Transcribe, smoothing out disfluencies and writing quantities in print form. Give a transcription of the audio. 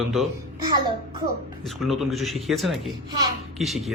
তো ভালো খুব। স্কুল নতুন কিছু শিখিয়েছে নাকি? হ্যাঁ। কি শিখিয়েছে?